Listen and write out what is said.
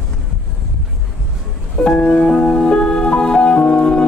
(no speech)